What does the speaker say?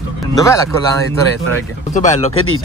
Dov'è la collana di Toretto, raga? Molto bello, che dite?